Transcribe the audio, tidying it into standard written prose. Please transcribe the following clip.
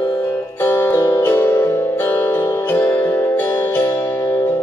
(no speech)